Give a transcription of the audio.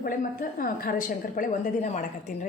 ಪಳೆ ಮತ್ತು ಖಾರ ಶಂಕರಪಾಳೆ ಒಂದೇ ದಿನ ಮಾಡಕತ್ತೀನಿ ರೀ.